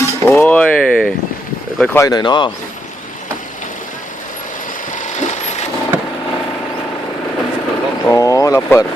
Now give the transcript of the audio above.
โอ้ย ค่อยๆหน่อยเนาะ อ๋อ เราเปิด